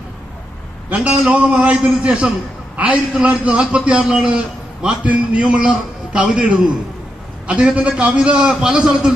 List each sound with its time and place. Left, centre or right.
0.8 s a man's voice: centre